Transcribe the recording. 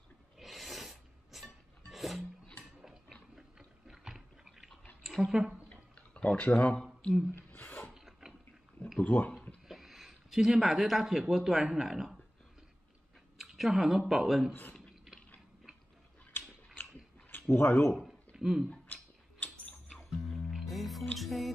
好吃，好吃哈。嗯，不错。今天把这个大铁锅端上来了，正好能保温。五花肉。嗯。北风吹。